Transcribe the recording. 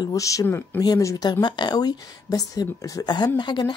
الوش هي مش بتغمق قوي، بس اهم حاجة ان.